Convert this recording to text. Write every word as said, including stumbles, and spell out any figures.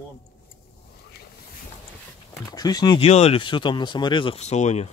Что с ней делали? Все там на саморезах в салоне.